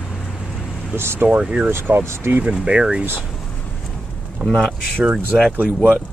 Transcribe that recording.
This store here is called Steve and Barry's. I'm not sure exactly what